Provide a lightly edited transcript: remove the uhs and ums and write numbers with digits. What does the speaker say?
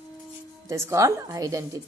It is called identity.